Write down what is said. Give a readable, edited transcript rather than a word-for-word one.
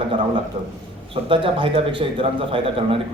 करावं लागतं. स्वतःच्या फायद्यापेक्षा इतरांचा फायदा करणारी.